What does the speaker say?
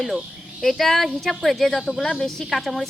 এটা হিসাব করে যে যতগুলা বেশি কাঁচামরিচ।